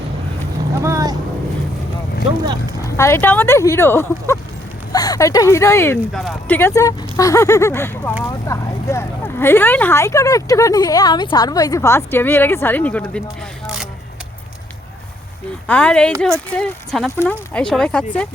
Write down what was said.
আর এটা আমাদের হিরো, এটা হিরোইন, ঠিক আছে? হিরোইন হাই করো একটুখানি। আমি ছাড়বো, এই যে ফার্স্ট, আমি এর আগে ছাড়িনি কোনোদিন। আর এই যে হচ্ছে ছানাপোনা, এই সবাই খাচ্ছে।